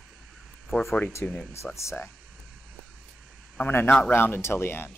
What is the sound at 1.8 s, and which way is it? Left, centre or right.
Speech, left.